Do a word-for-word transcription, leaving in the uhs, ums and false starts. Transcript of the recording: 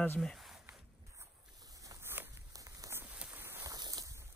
में।